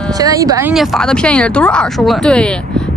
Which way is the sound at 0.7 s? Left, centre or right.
Centre.